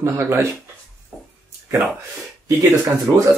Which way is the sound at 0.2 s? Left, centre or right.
Right.